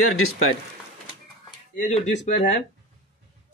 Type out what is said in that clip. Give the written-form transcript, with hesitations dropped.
Disc pad, ये जो disc pad है।